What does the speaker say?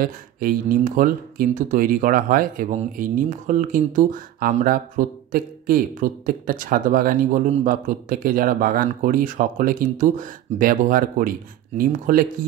এই নিমখোল কিন্তু তৈরি করা হয় এবং এই নিমখোল কিন্তু আমরা প্রত্যেকটা ছাদ বাগানই বলুন বা প্রত্যেকে যারা বাগান করি সকলে কিন্তু ব্যবহার করি। নিমখোলে কী